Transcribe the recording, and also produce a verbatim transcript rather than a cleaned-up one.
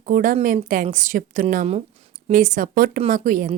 కూడా మేము thanks చెప్తున్నాము. మీ సపోర్ట్ మాకు.